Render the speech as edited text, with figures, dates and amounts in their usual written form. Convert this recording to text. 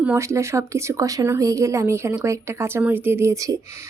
মশলা সব কিছু কষানো হয়ে গেলে আমি এখানে কয়েকটা কাঁচামরিচ দিয়ে দিয়েছি।